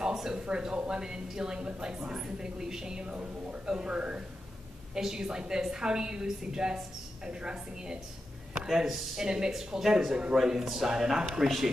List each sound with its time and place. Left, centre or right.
0.0 s speech: centre